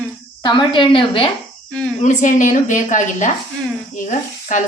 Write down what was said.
Tomato ಹಣ್ಣು ಹುಣಸೆ ಹಣ್ಣೇನು ಬೇಕಾಗಿಲ್ಲ. ಈಗ.